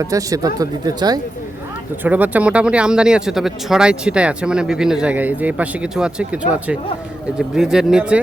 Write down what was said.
বাচ্চা সে তথ্য দিতে চাই। তো ছোটো বাচ্চা মোটামুটি আমদানি আছে, তবে ছড়াই ছিটাই আছে, মানে বিভিন্ন জায়গায়। এই যে এই পাশে কিছু আছে, কিছু আছে এই যে ব্রিজের নিচে।